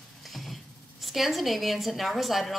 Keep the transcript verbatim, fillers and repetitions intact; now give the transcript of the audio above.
Scandinavians that now resided